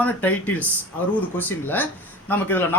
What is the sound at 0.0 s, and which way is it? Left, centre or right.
Speech, centre.